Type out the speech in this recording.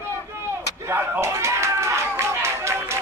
Got it. Oh.